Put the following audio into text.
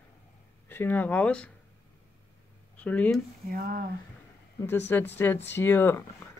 Finger raus. Jolene? Ja. Und das setzt jetzt hier.